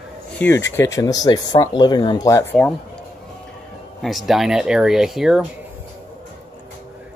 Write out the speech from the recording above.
Huge kitchen. This is a front living room platform. Nice dinette area here.